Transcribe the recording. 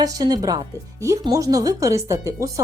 Краще не брати, їх можна використати у салаті.